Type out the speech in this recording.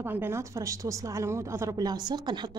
طبعا بنات فرشت وصلة على مود اضرب لاصق، نحط.